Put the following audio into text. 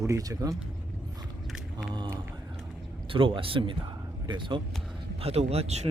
물이 지금 들어왔습니다. 그래서 파도가